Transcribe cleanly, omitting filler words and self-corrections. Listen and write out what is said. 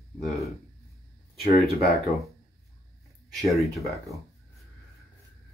The cherry tobacco, sherry tobacco.